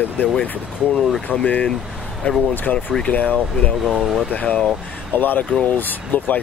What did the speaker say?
They're waiting for the coroner to come in. Everyone's kind of freaking out, you know, going, what the hell? A lot of girls look like